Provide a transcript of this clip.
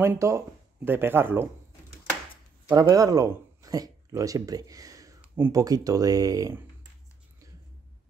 Momento de pegarlo. Para pegarlo, lo de siempre, un poquito de